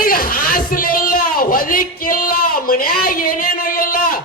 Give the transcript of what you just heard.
ಹಾಸಲಿಲ್ಲ, ಹೊದಿಕಿಲ್ಲ, ಮನ್ಯಾಗ ಏನೇನೋ ಇಲ್ಲ.